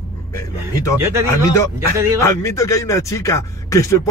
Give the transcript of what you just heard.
Lo admito. Yo te digo. Admito que hay una chica que se pone.